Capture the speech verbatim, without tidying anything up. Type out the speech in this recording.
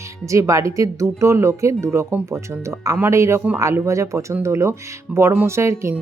যে বাড়িতে দুটো লোকের দুরকম পছন্দ। আমার এই রকম আলু ভাজা পছন্দ হলেও বড়মশাইয়ের কিন্তু।